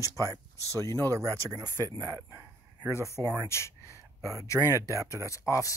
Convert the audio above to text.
Pipe, so you know the rats are going to fit in that. Here's a 4-inch drain adapter that's off.